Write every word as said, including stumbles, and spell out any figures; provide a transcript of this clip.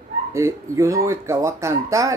Eh, yo soy el que va a cantar.